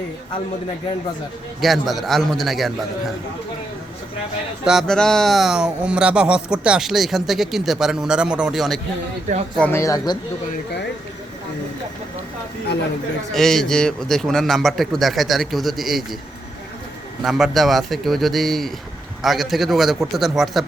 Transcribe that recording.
Al Madina grand বাজার। জ্ঞান বাজার, আলমদিনা জ্ঞান বাজার। হ্যাঁ, তো আপনারা উমরা বা হজ করতে আসলে এখান থেকে কিনতে পারেন, ওনারা মোটামুটি অনেক এটা হচ্ছে কমে রাখবেন। দোকানের কার্ড, আলাদা। এই যে দেখি ওনার নাম্বারটা একটু দেখাই, তাহলে কেউ যদি, এই যে নাম্বার দেওয়া আছে, কেউ যদি আগে থেকে যোগাযোগ করতে চান হোয়াটসঅ্যাপ।